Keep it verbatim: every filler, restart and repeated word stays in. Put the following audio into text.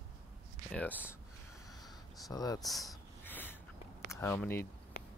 Yes. So that's how many.